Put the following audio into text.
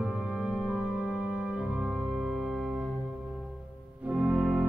(no speech)